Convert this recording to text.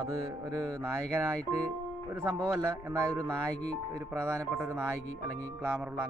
അത് ഒരു നായകനായിട്ട് ഒരു സംഭവമല്ല, എന്നാൽ ഒരു നായികി, ഒരു പ്രധാനപ്പെട്ട ഒരു നായികി അല്ലെങ്കിൽ ഗ്ലാമറുള്ള.